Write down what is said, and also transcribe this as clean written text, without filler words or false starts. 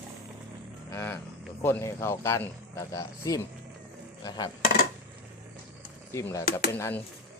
ก็คนให้เข้ากันแล้วก็ซิม นะครับ ซิมแล้วก็เป็นอัน